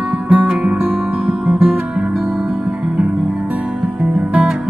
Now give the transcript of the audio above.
(no speech)